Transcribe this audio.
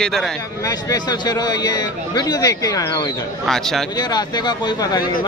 इधर आए? मैं स्पेशल सर ये वीडियो देख के आया हूँ इधर। अच्छा। मुझे रास्ते का कोई पता नहीं।